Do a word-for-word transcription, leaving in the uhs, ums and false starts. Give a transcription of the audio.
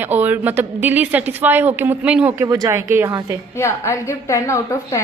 और मतलब दिली सेटिस्फाई होके, मुतमईन होके वो जाएंगे यहाँ से। Yeah, I give ten out of ten.